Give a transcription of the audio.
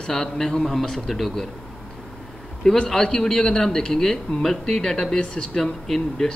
साथ मैं हूं मोहम्मद सफदर डोगर। व्यूअर्स, आज की वीडियो के अंदर हम देखेंगे multi database system in.